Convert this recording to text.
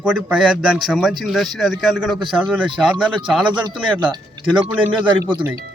ఇంకోటి పై దానికి సంబంధించిన ఇండస్ట్రీ అధికారులు కూడా ఒకసారి చూడాలి. సాధనాలు చాలా జరుగుతున్నాయి, అట్లా తెలియకుండా ఎన్నో జరిగిపోతున్నాయి.